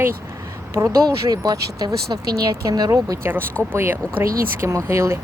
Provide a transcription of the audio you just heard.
Продовжує, бачите, висновки ніякі не робить, а розкопує українські могили.